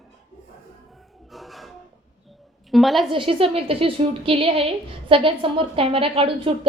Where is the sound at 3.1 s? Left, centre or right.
Right.